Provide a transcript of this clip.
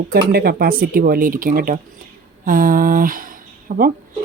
കുക്കറിന്റെ capacity പോലെ ഇരിക്കും കേട്ടോ. അപ്പം.